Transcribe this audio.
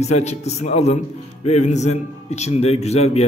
Bilgisayar çıktısını alın ve evinizin içinde güzel bir